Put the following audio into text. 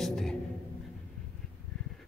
Este.